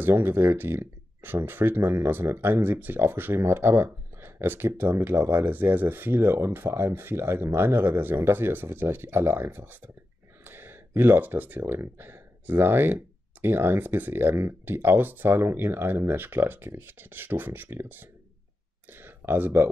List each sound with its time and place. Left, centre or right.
0.0 s speech: right